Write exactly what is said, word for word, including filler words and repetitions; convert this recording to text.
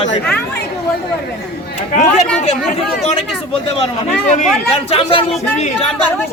আমার কেউ বলতে পারবে না। মুখের মুখে মুখে মুখে অনেক কিছু বলতে পারো মানুষ, কারণ চামড়ার মুখ, চামড়ার মুখ।